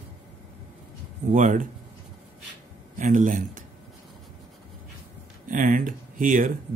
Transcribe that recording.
Word and length, and here.